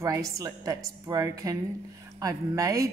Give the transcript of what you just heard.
Bracelet that's broken. I've made